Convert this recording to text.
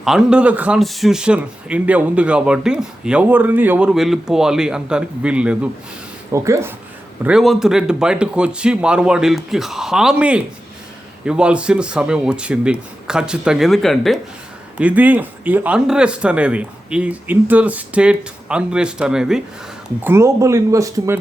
Under the constitution India ఉంది కాబట్టి ఎవరిని ఎవరు వెళ్ళిపోవాలి అంటానికి వీల్లేదు. ఓకే, రేవంత్ రెడ్డి బయటకు వచ్చి మార్వాడీలకి హామీ ఇవ్వాల్సిన సమయం వచ్చింది ఖచ్చితంగా. ఎందుకంటే ఇది ఈ అన్రెస్ట్ అనేది, ఈ inter state unrest అనేది గ్లోబల్ ఇన్వెస్ట్మెంట్.